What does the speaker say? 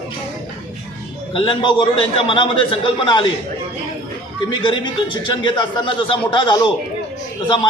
कल्याणभाऊ गरुड यांच्या मनामध्ये संकल्पना आली की मी गरिबीतून शिक्षण घेत असताना जसा मोठा झालो तसा.